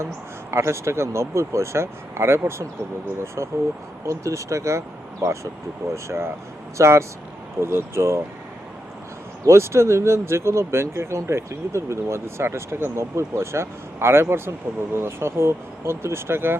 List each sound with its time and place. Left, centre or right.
0.5 s speech: right
9.5 s speech: right